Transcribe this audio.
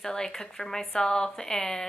To like cook for myself and